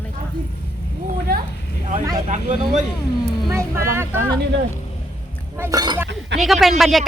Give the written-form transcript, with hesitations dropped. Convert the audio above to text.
เลยค่ะ เอาตังค์ด้วยนะเว้ย ไม่มาก็ นี่เลย ไม่มี นี่ก็เป็นบรรยากาศ